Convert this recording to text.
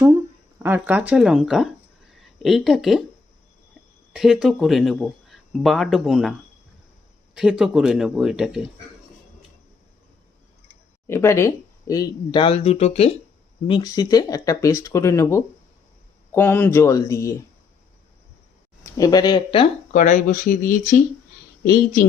আর কাঁচা লঙ্কা এইটাকে থেতো করে নেব, বাটবো না, থেতো করে নেব এটাকে। এবারে এই ডাল দুটোকে মিক্সিতে একটা পেস্ট করে নেব কম জল দিয়ে। এবারে একটা কড়াই বসিয়ে দিয়েছি। এই।